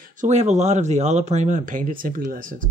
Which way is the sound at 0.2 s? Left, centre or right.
Right.